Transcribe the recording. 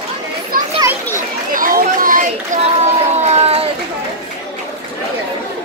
So tiny. Oh my god.